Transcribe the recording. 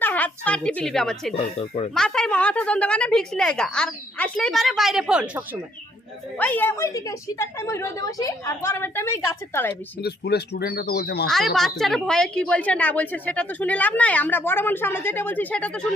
হাত পা টিপে নিবে আমার ছেলে। মাথায় মাথা যন্ত্রণা, মানে ভিক্স লেগা, আর আসলেই পারে বাইরে ফোন সবসময়। ওইদিকে শীতের টাইম ওই রোদে বসি, আর গরমের টাইমে ওই গাছের তলায় বসি। কিন্তু স্কুলের স্টুডেন্টরা তো বলছে মাস্টাররা আরে বাচ্চারা ভয়ে কি বলছে না বলছে সেটা তো শুনে লাভ নাই। আমরা বড় মানুষ, আমরা যেটা বলছি সেটা তো শুনে।